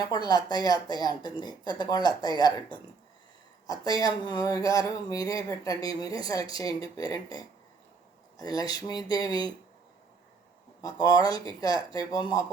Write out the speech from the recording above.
కోడలు అత్తయ్య అత్తయ్య అంటుంది, పెద్ద కోడలు అత్తయ్య గారు అంటుంది. అత్తయ్య గారు మీరే పెట్టండి, మీరే సెలెక్ట్ చేయండి పేరంటే, అది లక్ష్మీదేవి మా కోడలికి ఇంకా రేపో మాపో.